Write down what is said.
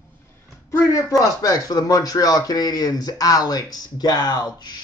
Premier Prospects for the Montreal Canadiens, Alex Galchenyuk.